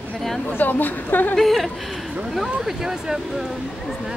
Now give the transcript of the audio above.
Варіант вдома. Ну, хотілося б, не знаю.